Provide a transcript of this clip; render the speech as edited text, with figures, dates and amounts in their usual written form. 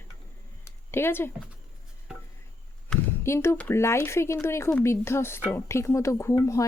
ঠিক আছে? কিন্তু লাইফে কিন্তু উনি খুব বিধ্বস্ত, ঠিকমতো ঘুম হয়।